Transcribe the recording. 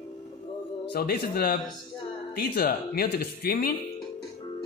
So this is the Deezer music streaming.